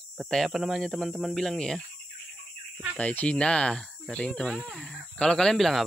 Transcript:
Petai apa namanya teman-teman bilang nih ya? Petai Cina, sering teman. Kalau kalian bilang apa?